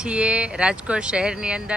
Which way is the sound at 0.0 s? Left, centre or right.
Centre.